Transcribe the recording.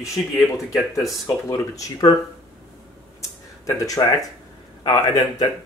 You should be able to get this scope a little bit cheaper than the Tract. And then that